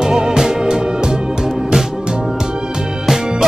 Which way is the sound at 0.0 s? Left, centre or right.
Centre.